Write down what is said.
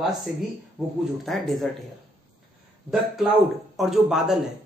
आवाज से भी वो गूंज उठता है desert air. The cloud, और जो बादल है।